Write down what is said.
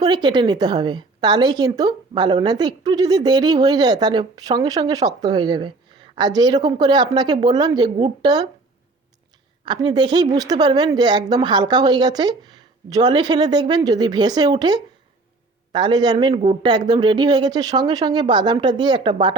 করে কেটে নিতে হবে, তাহলেই কিন্তু ভালো, না তো একটু যদি দেরি হয়ে যায় তাহলে সঙ্গে সঙ্গে শক্ত হয়ে যাবে। আর যেই রকম করে আপনাকে বললাম যে গুড়টা আপনি দেখেই বুঝতে পারবেন যে একদম হালকা হয়ে গেছে। জলে ফেলে দেখবেন যদি ভেসে উঠে তাহলে জানবেন গুড়টা একদম রেডি হয়ে গেছে। সঙ্গে সঙ্গে বাদামটা দিয়ে একটা বাটা।